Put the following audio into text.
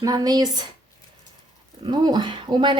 На низ. Ну, у мене